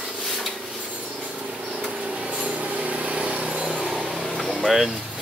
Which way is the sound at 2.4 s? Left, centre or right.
Right.